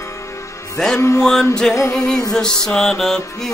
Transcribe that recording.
Then one day the sun appeared.